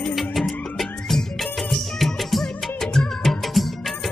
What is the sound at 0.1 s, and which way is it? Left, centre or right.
Music, centre.